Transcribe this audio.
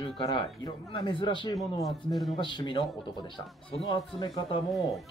からいろんな珍しいものを集めるのが趣味の男でした。その集め方も